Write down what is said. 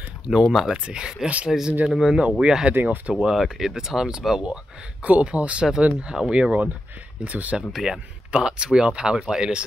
Normality. Yes, ladies and gentlemen, we are heading off to work. The time's about, what, 7:15, and we are on until 7 p.m. But we are powered by Innocent.